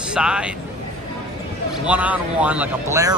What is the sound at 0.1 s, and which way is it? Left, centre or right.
Speech, centre.